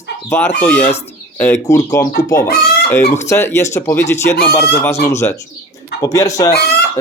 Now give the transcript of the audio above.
Warto jest kurkom kupować. Chcę jeszcze powiedzieć jedną bardzo ważną rzecz. Po pierwsze,